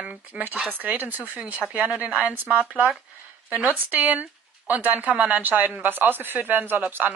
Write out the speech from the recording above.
Dann möchte ich das Gerät hinzufügen. Ich habe hier nur den einen Smart Plug. Benutzt den und dann kann man entscheiden, was ausgeführt werden soll, ob es an